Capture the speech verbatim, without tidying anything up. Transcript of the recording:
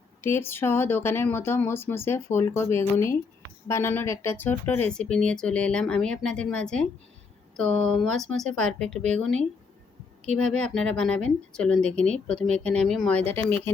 Tips সহ দোকানের মতো মুসমুসে ফুলকো বেগুনি বানানোর একটা ছোট্ট রেসিপি নিয়ে চলে এলাম আমি আপনাদের মাঝে। তো মসমসে পারফেক্ট বেগুনি কিভাবে আপনারা বানাবেন চলুন দেখে নিই। প্রথমে এখানে আমি ময়দাটা মেখে।